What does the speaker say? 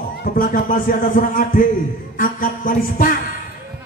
Ke belakang masih ada seorang Ade, angkat kembali Spak.